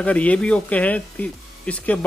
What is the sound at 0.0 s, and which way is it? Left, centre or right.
Speech, centre.